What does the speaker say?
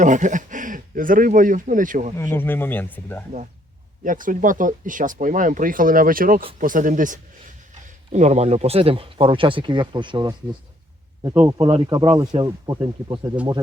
З рибою, ну нічого. Ну, в нужный момент всегда. Да. Як судьба, то і зараз поймаємо. Приїхали на вечірок, посидимо десь. Ну, нормально посидимо, пару часиків як точно у нас є. Не то фонарика брали, ще потемки посидимо. Може.